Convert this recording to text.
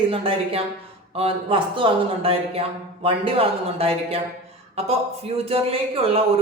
ചെയ്യുന്നുണ്ടായിരിക്കാം, വസ്തു വാങ്ങുന്നുണ്ടായിരിക്കാം, വണ്ടി വാങ്ങുന്നുണ്ടായിരിക്കാം. അപ്പോൾ ഫ്യൂച്ചറിലേക്കുള്ള ഒരു